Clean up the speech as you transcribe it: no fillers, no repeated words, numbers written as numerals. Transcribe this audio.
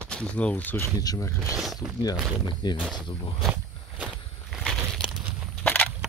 Tu znowu coś niczym jakaś studnia, domek, nie wiem, co to było.